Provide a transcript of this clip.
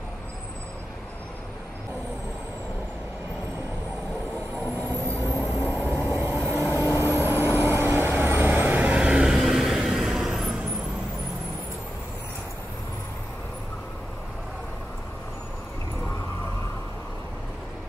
(no speech)